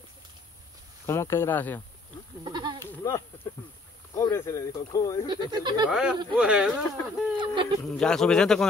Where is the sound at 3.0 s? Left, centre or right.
Centre.